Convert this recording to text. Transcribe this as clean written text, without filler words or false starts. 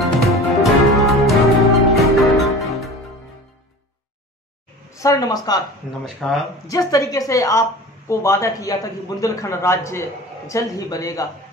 Sir नमस्कार। नमस्कार। जिस तरीके से आपको वादा किया था कि बुंदेलखंड राज्य जल्द ही बनेगा,